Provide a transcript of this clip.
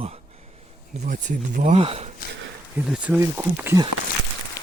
22. І до цієї купки.